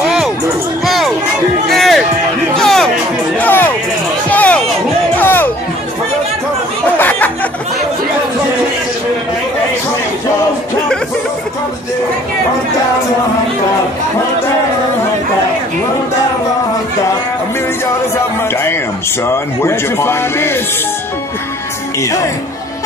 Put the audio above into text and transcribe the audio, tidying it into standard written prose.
Oh, oh, hey, oh, oh, oh, oh. $1 million. Damn, son, where'd you find this? M.